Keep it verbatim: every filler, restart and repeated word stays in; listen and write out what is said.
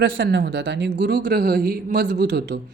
प्रसन्न होतात आणि गुरुग्रहही मजबूत होतो.